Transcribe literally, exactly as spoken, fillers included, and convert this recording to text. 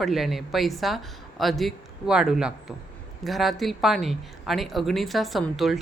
पडल्याने पैसा अधिक वाढू लागतो. घरातील पाणी आणि अग्नीचा समतोल.